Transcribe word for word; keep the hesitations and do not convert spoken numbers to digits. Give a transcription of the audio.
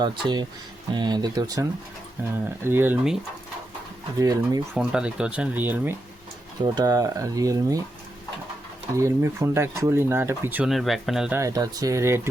হচ্ছে দেখতে পাচ্ছেন রিয়েলমি, রিয়েলমি ফোনটা দেখতে পাচ্ছেন রিয়েলমি। তো ওটা রিয়েলমি, রিয়েলমি ফোনটা অ্যাকচুয়ালি না, এটা পিছনের ব্যাক প্যানেলটা, এটা হচ্ছে রেড।